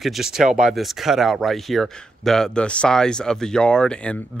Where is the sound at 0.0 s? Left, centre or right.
Centre.